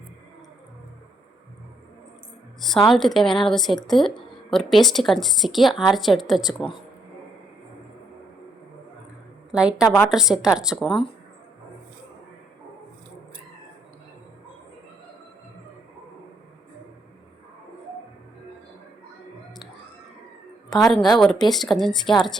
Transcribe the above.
Salt தேவையான அளவு சேர்த்து ஒரு பேஸ்ட்டு கன்சிஸ்டன்சிக்கு அரைச்சி எடுத்து வச்சுக்குவோம். லைட்டாக வாட்டர் சேர்த்து அரைச்சிக்குவோம். பாருங்கள், ஒரு பேஸ்ட் கன்சிஸ்டன்சிக்கு அரைச்சி.